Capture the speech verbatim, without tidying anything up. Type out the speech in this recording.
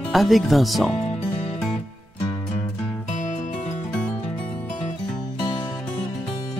Avec Vincent.